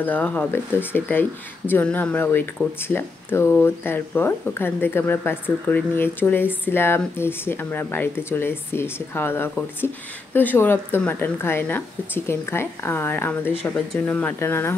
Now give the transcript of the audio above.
দাওয়া হবে, তো সেটাই জন্য আমরা ওয়েট করছিলাম। তো তারপর ওখান থেকে আমরা পার্সেল করে নিয়ে চলে এসেছিলাম। এসে আমরা বাড়িতে চলে এসেছি, এসে খাওয়া দাওয়া করছি। তো সৌরভ তো মাটন খায় না, ও চিকেন খায়, আর আমাদের সবার জন্য মাটন আনা।